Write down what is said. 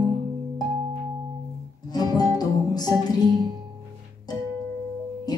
А потом сотри.